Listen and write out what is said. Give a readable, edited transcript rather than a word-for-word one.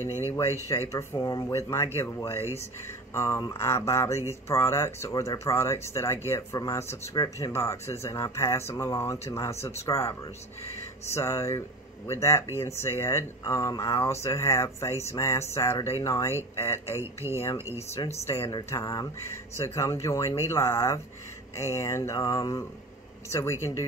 In any way, shape, or form with my giveaways. I buy these products or their products that I get from my subscription boxes, and I pass them along to my subscribers. So with that being said, I also have Facemask Saturday night at 8 p.m. Eastern Standard Time. So come join me live, and so we can do